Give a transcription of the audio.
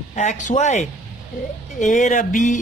X Y, A raw be.